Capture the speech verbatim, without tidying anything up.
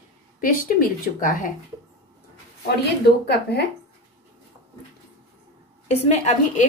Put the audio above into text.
Paste मिल चुका है। और ये दो कप है। इसमें अभी एक।